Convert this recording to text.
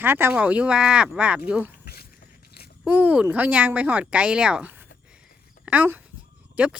ข้าตาเว้าอยู่วาบวาบอยู่ พู้นเขาย่างไปฮอดไกลแล้ว เอ้า จบ